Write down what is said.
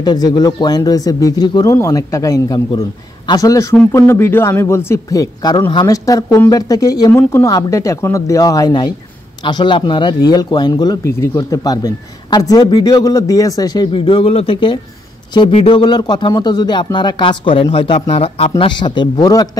যেগুলো কয়েন রয়েছে বিক্রি করুন, অনেক টাকা ইনকাম করুন। আসলে সম্পূর্ণ ভিডিও আমি বলছি ফেক, কারণ হামস্টার কমব্যাট থেকে এমন কোনো আপডেট এখনও দেওয়া হয় নাই। আসলে আপনারা রিয়েল কয়েনগুলো বিক্রি করতে পারবেন। আর যে ভিডিওগুলো দিয়েছে সেই ভিডিওগুলো থেকে, সেই ভিডিওগুলোর কথা মতো যদি আপনারা কাজ করেন, হয়তো আপনার সাথে বড় একটা